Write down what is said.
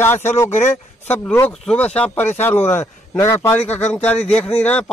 4-6 लोग गिरे, सब लोग सुबह शाम परेशान हो रहे हैं। नगर पालिका कर्मचारी देख नहीं रहे हैं।